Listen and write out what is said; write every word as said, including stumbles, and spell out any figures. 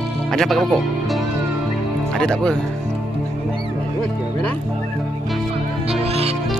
Ada nampak kat pokok? Ada tak apa.